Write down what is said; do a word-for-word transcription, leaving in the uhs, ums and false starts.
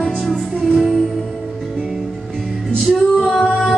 To fear. You are.